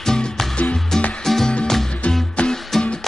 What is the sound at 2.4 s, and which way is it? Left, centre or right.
Music, left.